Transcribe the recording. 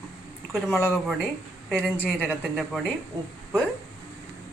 കുരുമുളക് പൊടി, പെരുംജീരകത്തിന്റെ പൊടി, ഉപ്പ്.